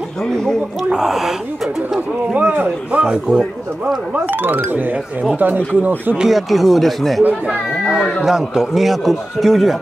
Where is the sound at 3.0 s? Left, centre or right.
Centre.